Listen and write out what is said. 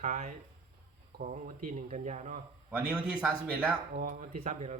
ท้ายของวันที่ 1 กันยาเนาะ วันนี้วันที่ 31 แล้ว อ๋อวันที่31แล้ว